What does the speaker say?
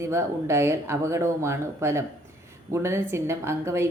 ഉണ്ടായാൽ അപകടവുമാണ് ഫലം. ഗുണനചിഹ്നം.